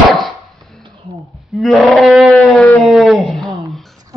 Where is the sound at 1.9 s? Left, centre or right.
Centre.